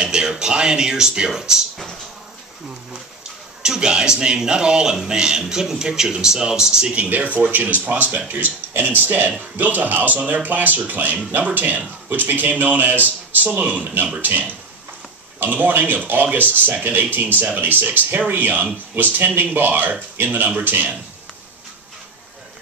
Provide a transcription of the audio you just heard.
Their pioneer spirits. Two guys named Nuttall and Mann couldn't picture themselves seeking their fortune as prospectors and instead built a house on their placer claim, number 10, which became known as Saloon Number 10. On the morning of August 2nd, 1876, Harry Young was tending bar in the number 10.